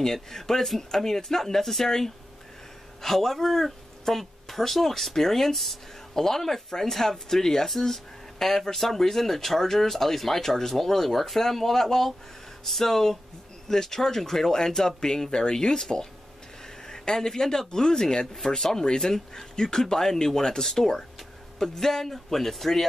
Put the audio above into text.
But it's, I mean, it's not necessary. However, from personal experience, a lot of my friends have 3DSs, and for some reason the chargers, at least my chargers, won't really work for them all that well. So this charging cradle ends up being very useful. And if you end up losing it for some reason, you could buy a new one at the store. But then, when the 3DS